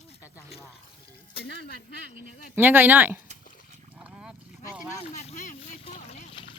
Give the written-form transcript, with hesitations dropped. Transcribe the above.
กะจังว่า จะนอนวัดห้างนี่นะเอ้ย ยังก็อีน้อย ว่าจะนอนวัดห้างเอ้ยพ่อแล้ว